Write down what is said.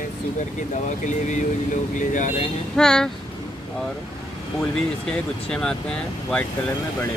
Sugar की दवा के लिए भी यूज लोग ले जा रहे हैं। और फूल भी इसके गुच्छे में आते हैं, वाइट कलर में बड़े।